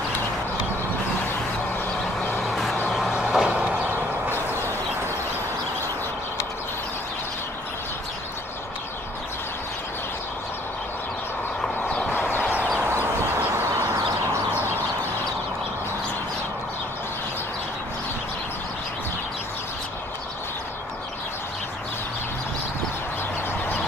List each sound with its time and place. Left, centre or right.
2.3 s vehicle: centre
12.1 s a sound: left
12.7 s bird: right